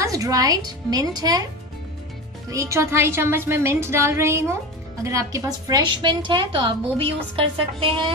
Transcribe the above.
Dried mint है, तो 1/4 चम्मच मैं मिंट डाल रही हूँ। अगर आपके पास फ्रेश मिंट है तो आप वो भी यूज़ कर सकते हैं।